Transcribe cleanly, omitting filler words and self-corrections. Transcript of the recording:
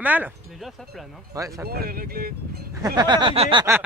Mal. Déjà ça plane, hein. Ouais, ça plane.